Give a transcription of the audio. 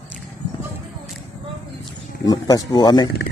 Lumagpas po kami.